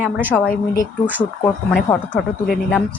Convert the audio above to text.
আমরা সবাই মিলে একটু শ্যুট মানে ফটো টটো তুলে নিলাম।